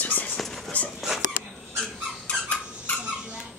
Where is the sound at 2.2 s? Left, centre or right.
Left.